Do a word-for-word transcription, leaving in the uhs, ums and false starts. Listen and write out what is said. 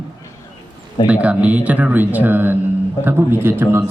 ในการนี้จะได้เรียนเชิญท่านผู้มีเกียรติจำนวน